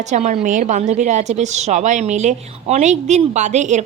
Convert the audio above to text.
আছে, আমার মেয়ের বান্ধবীরা আছে, বেশ সবাই মিলে অনেক দিন বাদে।